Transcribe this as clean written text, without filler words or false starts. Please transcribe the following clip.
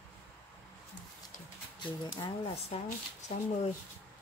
Chiều dài áo là 60.